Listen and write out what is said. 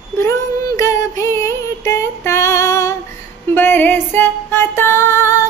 भृंग भेटता बरस आता.